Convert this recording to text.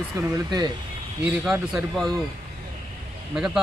తీసుకుని వెళితే ఈ రికార్డు సరిపోదు, మిగతా.